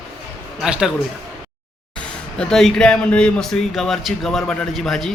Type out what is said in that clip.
नाश्ता करूया. आता इकडे आहे मंडळी मस्त गवार बटाट्याची भाजी.